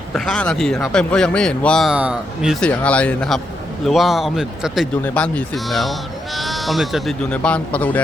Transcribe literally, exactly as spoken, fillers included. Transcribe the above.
จะห้านาทีนะครับเอ็มก็ยังไม่เห็นว่ามีเสียงอะไรนะครับ หรือว่าออมเล็ตจะติดอยู่ในบ้านผีสิงแล้ว ออมเล็ตจะติดอยู่ในบ้านประตูแดง